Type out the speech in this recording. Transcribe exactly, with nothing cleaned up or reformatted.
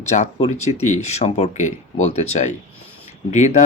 জাত পরিচিতি সম্পর্কে বলতে চাই।